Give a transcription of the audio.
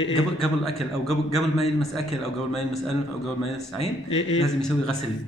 قبل الأكل أو قبل ما يلمس اكل أو قبل ما يلمس انف أو قبل ما يلمس عين. لازم يسوي غسل.